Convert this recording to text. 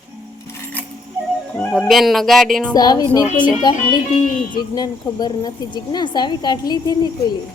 બેન નો ગાડીનો સાવી નીકળી કાઢ લીધી, જિજ્ઞાન ખબર નથી. જિજ્ઞા, સાવી કાઢ લીધી નીકળી.